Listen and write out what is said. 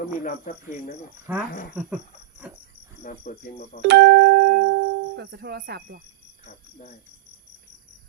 ต้องมีรำสักเพลงนะเนี่ย ฮะ รำเปิดเพลงมาฟัง เปิดโทรศัพท์หรอ ครับได้